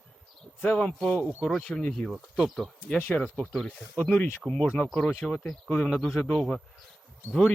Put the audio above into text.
Це вам по укорочуванню гілок. Тобто, я ще раз повторюся, однорічку можна вкорочувати, коли вона дуже довга.